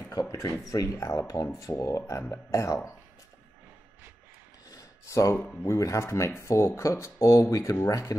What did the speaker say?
Cut between 3L upon 4 and L. So we would have to make 4 cuts, or we could reckon